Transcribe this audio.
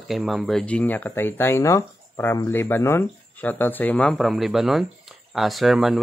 Kay Ma'am Virginia Kataytay, no? From Lebanon. Shout out sa iyo, ma'am, from Lebanon. Sir Manuel.